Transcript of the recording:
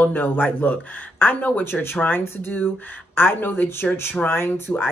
Know, like, look, I know what you're trying to do. I know that you're trying to